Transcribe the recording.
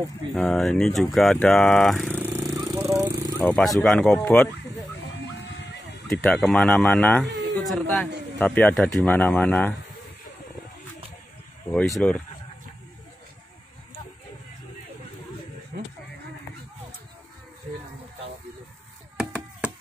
Nah, ini juga ada pasukan kobot, tidak kemana-mana, ikut serta, tapi ada di mana-mana. Boys lur.